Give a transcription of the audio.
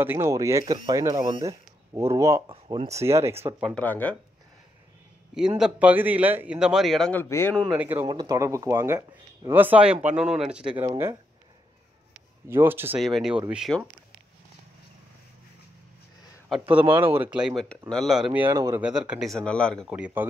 பார்த்திங்கன்னா ஒரு ஏக்கர் ஃபைனலாக வந்து 1 ரூபா 1 CR expect பண்ணுறாங்க. இந்த பகுதியில் இந்த மாதிரி இடங்கள் வேணும்னு நினைக்கிறவங்க மட்டும் தொடர்புக்கு வாங்க. விவசாயம் பண்ணணும்னு நினச்சிட்டு இருக்கிறவங்க யோசித்து செய்ய வேண்டிய ஒரு விஷயம். அற்புதமான ஒரு கிளைமேட், நல்ல அருமையான ஒரு வெதர் கண்டிஷன் நல்லா இருக்கக்கூடிய பகுதி.